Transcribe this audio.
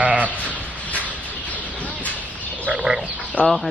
Oh, I